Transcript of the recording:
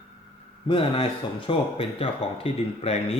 เมื่อนายสมโชคเป็นเจ้าของที่ดินแปลงนี้